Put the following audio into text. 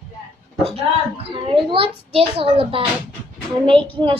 Carl, what's this all about? I'm making a